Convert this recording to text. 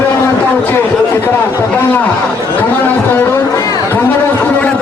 వచ్చి ఇక్కడ పెద్ద కండ వేస్తాడు. కండ వేసుకునే.